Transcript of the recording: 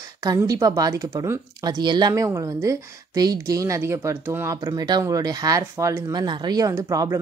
கண்டிப்பாக பாதிக்கப்படும். அது எல்லாமே உங்களை வந்து வெயிட் கெயின் அதிகப்படுத்தும். அப்புறமேட்டா உங்களுடைய ஹேர் ஃபால், இந்த மாதிரி நிறைய வந்து ப்ராப்ளம்.